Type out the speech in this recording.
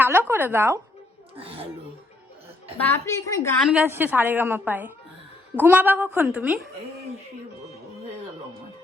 ভালো করে দাও। হ্যালো। বাপরে, এখানে গান গাচ্ছে সারেগামা পায়ে। ঘুমাবা কখন তুমি? এই হয়ে গেল আমার।